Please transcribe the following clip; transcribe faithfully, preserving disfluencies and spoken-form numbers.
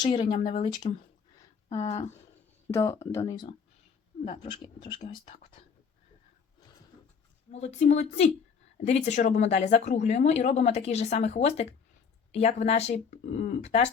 Розширенням невеличким а, до, донизу. Да, трошки, трошки ось так от. Молодці, молодці! Дивіться, що робимо далі. Закруглюємо і робимо такий же самий хвостик, як в нашій м, пташці.